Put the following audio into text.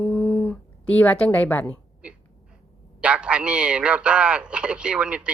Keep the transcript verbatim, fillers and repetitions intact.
ตีว่าจังใดบัดนี้ จากอันนี้แล้วแต่ FC วันนี้ตี